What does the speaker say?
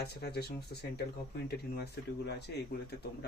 তাছাড়া যে সমস্ত সেন্ট্রাল গভর্নমেন্টের ইউনিভার্সিটিগুলো আছে, এগুলোতে তোমরা।